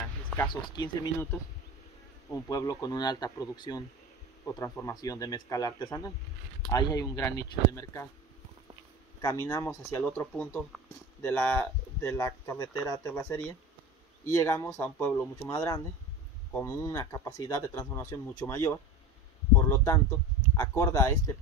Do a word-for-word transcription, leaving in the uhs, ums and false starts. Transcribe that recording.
Escasos quince minutos, un pueblo con una alta producción o transformación de mezcal artesanal. Ahí hay un gran nicho de mercado. Caminamos hacia el otro punto de la, de la carretera terracería y llegamos a un pueblo mucho más grande, con una capacidad de transformación mucho mayor. Por lo tanto, acorde a este